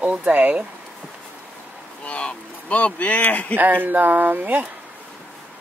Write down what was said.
All day. Bobby. And yeah.